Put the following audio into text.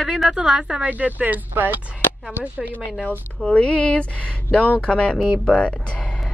I think that's the last time I did this, but I'm gonna show you my nails. Please don't come at me, but.